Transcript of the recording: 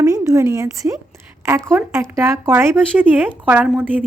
আমি ধুয়ে নিয়েছি। এখন একটা কড়াই বসিয়ে দিয়ে কড়ার মধ্যে।